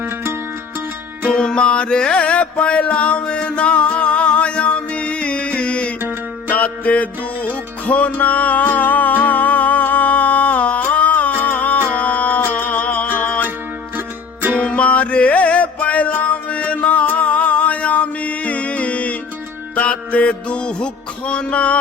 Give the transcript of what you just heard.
তোমারে পাইলাম না আমি, তাতে দুঃখ না। তোমারে পাইলাম না আমি, তাতে দুঃখ না।